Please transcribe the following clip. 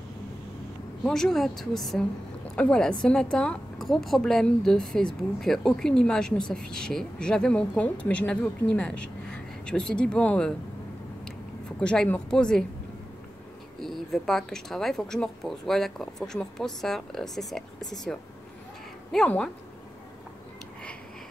Bonjour à tous. Voilà, ce matin, gros problème de Facebook, aucune image ne s'affichait. J'avais mon compte, mais je n'avais aucune image. Je me suis dit, bon, faut que j'aille me reposer. Il veut pas que je travaille, faut que je me repose. Ouais, d'accord, faut que je me repose, ça, c'est sûr. Néanmoins,